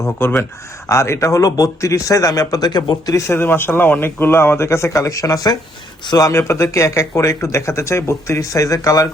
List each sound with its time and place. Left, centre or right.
0.2 s speech: left
0.9 s speech: left
3.2 s speech: left